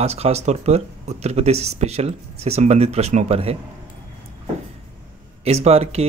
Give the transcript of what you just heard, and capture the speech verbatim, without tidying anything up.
आज ख़ास तौर पर उत्तर प्रदेश स्पेशल से संबंधित प्रश्नों पर है। इस बार के।